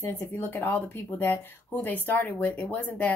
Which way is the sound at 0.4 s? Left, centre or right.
Left.